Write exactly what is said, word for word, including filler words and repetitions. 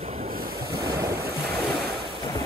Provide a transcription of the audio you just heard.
(no speech)